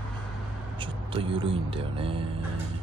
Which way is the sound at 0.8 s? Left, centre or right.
Centre.